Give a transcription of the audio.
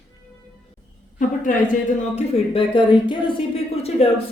അപ്പോൾ ട്രൈ ചെയ്ത് നോക്കി ഫീഡ്ബാക്ക് അറിയിക്കുക. റെസിപ്പിയെക്കുറിച്ച് ഡൗട്ട്സ്